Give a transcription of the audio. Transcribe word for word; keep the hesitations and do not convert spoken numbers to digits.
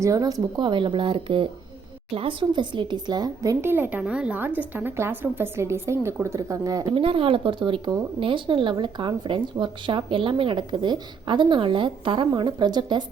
Journals புக்கும் அவைலபிளாக இருக்குது. கிளாஸ் ரூம் ஃபெசிலிட்டிஸில் வென்டிலேட்டான லார்ஜஸ்டான கிளாஸ் ரூம் ஃபெசிலிட்டிஸை இங்கே கொடுத்துருக்காங்க. செமினார் ஹாலை பொறுத்த வரைக்கும் நேஷனல் லெவலில் conference, work shop எல்லாமே நடக்குது. அதனால் தரமான ப்ரொஜெக்டர்ஸ்.